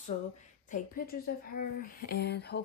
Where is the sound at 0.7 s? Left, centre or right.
Left.